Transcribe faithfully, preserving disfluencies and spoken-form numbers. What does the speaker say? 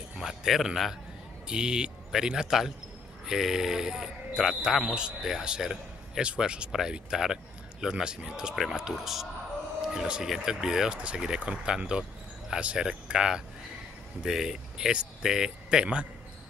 Materna y perinatal, eh, tratamos de hacer esfuerzos para evitar los nacimientos prematuros. En los siguientes videos te seguiré contando acerca de este tema.